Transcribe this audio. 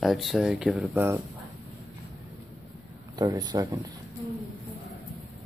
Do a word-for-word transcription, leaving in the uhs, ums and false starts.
I'd say give it about thirty seconds.